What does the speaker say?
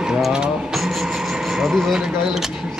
Ja, das ist eine geile Geschichte.